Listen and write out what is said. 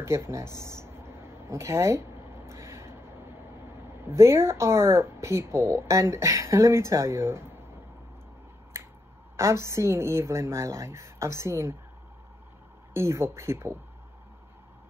Forgiveness. Okay? There are people, and let me tell you, I've seen evil in my life. I've seen evil people.